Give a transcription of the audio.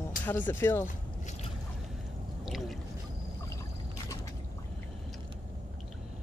How does it feel?